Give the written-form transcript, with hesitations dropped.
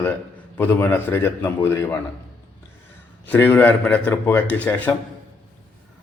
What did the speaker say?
പുതുമന ശ്രീജിത്ത് നമ്പൂതിരിയുമാണ്. ശ്രീ ഗുരുവായൂരപ്പന്റെ തൃപ്പുകയ്ക്ക് ശേഷം.